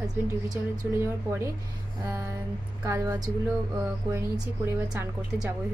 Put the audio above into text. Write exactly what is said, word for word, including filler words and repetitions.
Husband duty চলে চলে যাওয়ার পরে কাজ বাজগুলো করে নিয়েছি, করে এবার চান করতে যাবো।